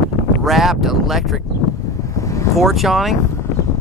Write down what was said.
Wrapped electric porch awning.